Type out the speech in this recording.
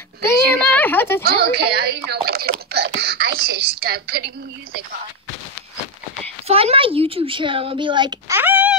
Be my heart. Okay, I know what to put. I should start putting music on. Find my YouTube channel and be like, ah!